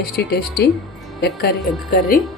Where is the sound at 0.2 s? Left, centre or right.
Left.